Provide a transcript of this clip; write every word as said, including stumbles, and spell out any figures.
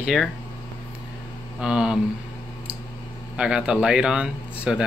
Here, um, I got the light on so that.